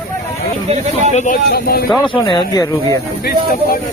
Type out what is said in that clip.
311 રૂપિયા.